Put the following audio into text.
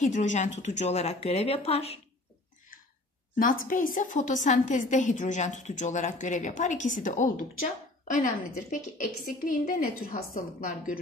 Hidrojen tutucu olarak görev yapar. NADP ise fotosentezde hidrojen tutucu olarak görev yapar. İkisi de oldukça önemlidir. Peki eksikliğinde ne tür hastalıklar görülür?